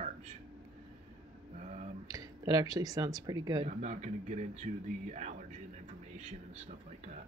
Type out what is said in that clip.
That actually sounds pretty good. I'm not going to get into the allergen information and stuff like that.